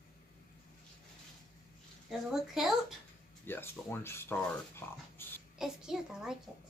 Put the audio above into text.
Does it look cute? Yes, the orange star pops. It's cute. I like it.